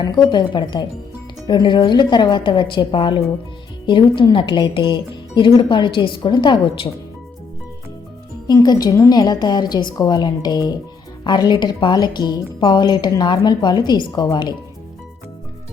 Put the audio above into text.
ఉపయోగపడతాయి. 2 రోజుల తర్వాత వచ్చే పాలు ఇరుగుతున్నట్లయితే ఇరుగుడు పాలు చేసుకొని తాగొచ్చు. ఇంకా జున్నుని ఎలా తయారు చేసుకోవాలంటే అర లీటర్ పాలకి పావు లీటర్ నార్మల్ పాలు తీసుకోవాలి.